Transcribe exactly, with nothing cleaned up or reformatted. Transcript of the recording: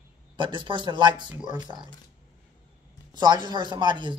But this person likes you, earth sign. So I just heard somebody is